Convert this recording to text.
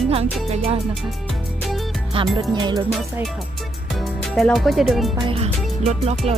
ทางจักรยานนะคะ ห้ามรถใหญ่รถมอเตอร์ไซค์ขับ แต่เราก็จะเดินไปค่ะ รถล็อกเรา